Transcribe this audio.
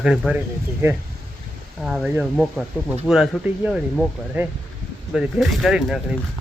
ઘણી ભરી લીધી હે. હા, હવે જો મોકર ટૂંકમાં પૂરા છૂટી ગયા હોય ને મોકર હે, બધી ભેરી કરીને નાખણી.